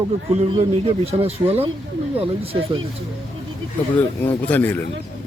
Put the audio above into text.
ওকে খুলে খুলে নিয়ে গিয়ে বিছানায় শুয়ালাম, অলরেডি শেষ হয়ে গেছে। তারপরে কোথায় নিয়ে এলেন?